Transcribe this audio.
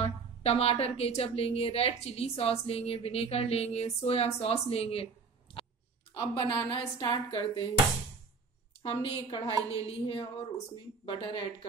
टमाटर केचप लेंगे, red chilli sauce लेंगे, विनेगर लेंगे, सोया सॉस लेंगे। अब बनाना स्टार्ट करते हैं। हमने एक कढ़ाई ले ली है और उसमें बटर ऐड कर।